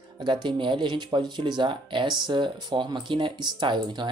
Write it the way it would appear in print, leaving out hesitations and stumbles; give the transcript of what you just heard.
HTML, a gente pode utilizar essa forma aqui, né, style. Então